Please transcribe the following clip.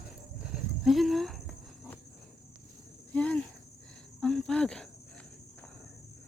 Ayan oh. Ayan. Ang bag.